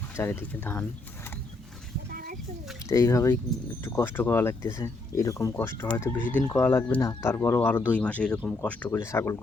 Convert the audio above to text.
চারিদিকে ধান। তো এইভাবেই একটু কষ্ট করা লাগতেছে। এরকম কষ্ট হয়তো বেশি দিন করা লাগবে না, তারপরেও আরও 2 মাস এরকম কষ্ট করে ছাগল।